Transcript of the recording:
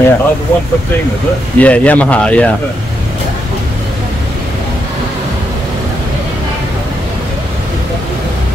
Yeah. Oh, the 115, is it? Yeah, Yamaha, yeah.